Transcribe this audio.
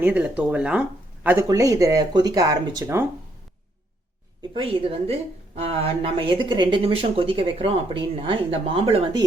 இதில் தூவலாம். அதுக்குள்ளே இதை கொதிக்க ஆரம்பிச்சிடும். இப்போ இது வந்து நம்ம எதுக்கு 2 நிமிஷம் கொதிக்க வைக்கிறோம் அப்படின்னா, இந்த மாம்பழம் வந்து